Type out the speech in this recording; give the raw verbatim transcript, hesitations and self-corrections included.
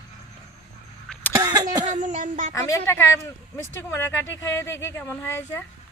আমি একটা মিষ্টি কুমড়ার কাঠি খাইয়ে দেখি কেমন হয়েছে।